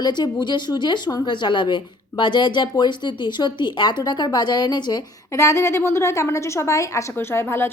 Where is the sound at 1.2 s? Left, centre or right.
Left.